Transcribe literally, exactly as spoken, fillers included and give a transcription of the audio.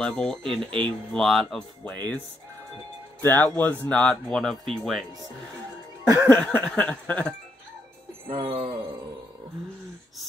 Level in a lot of ways. That was not one of the ways. No.